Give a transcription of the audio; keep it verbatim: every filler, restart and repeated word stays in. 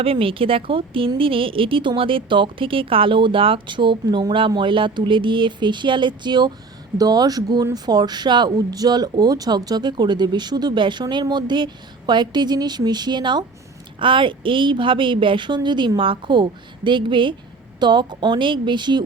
মেখে দেখো, তিন দিনে এটি তোমাদের ত্বক থেকে কালো দাগ, ছোপ, নোংরা ময়লা তুলে দিয়ে ফেসিয়ালের চেয়েও দশ গুণ ফর্সা, উজ্জ্বল ও ঝকঝকে করে দেবে। শুধু বেসনের মধ্যে কয়েকটি জিনিস মিশিয়ে নাও, আর এইভাবেই বেসন যদি মাখো দেখবে ত্বক অনেক বেশি।